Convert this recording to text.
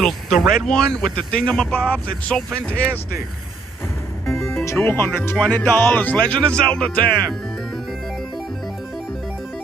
The red one with the thingamabobs, it's so fantastic. $220, Legend of Zelda time.